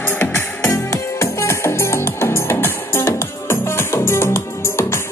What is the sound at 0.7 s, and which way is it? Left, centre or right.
Music, left.